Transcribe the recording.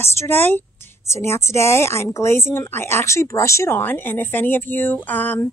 Yesterday. So now today I'm glazing them. I actually brush it on, and if any of you